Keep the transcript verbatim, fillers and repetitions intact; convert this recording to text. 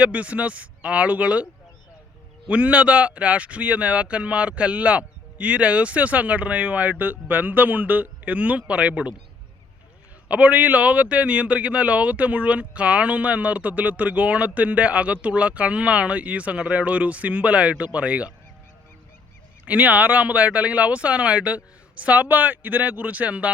Business ആളുകൾ, ഉന്നത രാഷ്ട്രീയ നേതാക്കന്മാർക്കെല്ലാം ഈ രഹസ്യ സംഘടനയുമായിട്ട് ബന്ധമുണ്ട് എന്നും പറയപ്പെടുന്നു. അപ്പോൾ ഈ ലോകത്തെ നിയന്ത്രിക്കുന്ന, ലോകത്തെ മുഴുവൻ കാണുന്ന എന്നർത്ഥത്തിൽ ത്രികോണത്തിന്റെ അകത്തുള്ള കണ്ണാണ് ഈ സംഘടനയുടെ ഒരു സിമ്പലായിട്ട് പറയുക. ഇനി ആറാമതായിട്ട് അല്ലെങ്കിൽ അവസാനമായിട്ട് സഭ ഇതിനെക്കുറിച്ച് എന്താണ്?